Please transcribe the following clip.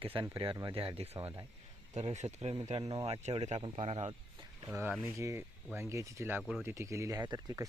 किसान परिवारमध्ये हार्दिक स्वागत आहे. तर शेतकरी मित्रांनो, आजच्या वेळेत आपण पाहणार आहोत, आम्ही जी वांग्याची जी लागवड होती ती केलेली आहे, तर ती कशी.